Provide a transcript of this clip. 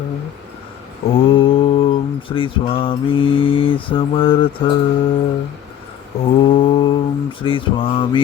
Om Shri Swami Samarth. Om Shri Swami.